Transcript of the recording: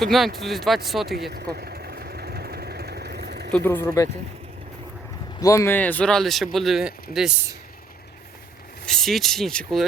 Тут навіть тут десь 20 сотих є тако. Тут розробити. Бо ми зорали ще були десь в січні чи коли.